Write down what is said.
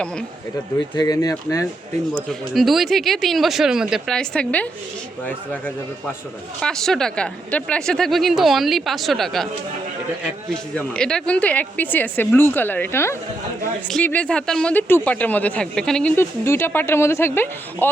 কেমন? এটা 2 থেকে নিয়ে আপনার 3 বছর পর্যন্ত। 2 থেকে 3 বছরের মধ্যে। প্রাইস থাকবে? প্রাইস রাখা যাবে 500 টাকা। 500 টাকা। এটা প্রাইসটা থাকবে কিন্তু অনলি 500 টাকা। এটা এক পিসি জামা। এটা কিন্তু এক পিসই আছে, ব্লু কালার। এটা স্লিভলেস হাতার মধ্যে টু পার্টের মধ্যে থাকবে। এখানে কিন্তু দুইটা পার্টের মধ্যে থাকবে।